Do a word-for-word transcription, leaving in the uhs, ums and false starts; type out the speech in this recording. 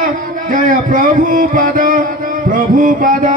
Jay Prabhupada Prabhupada.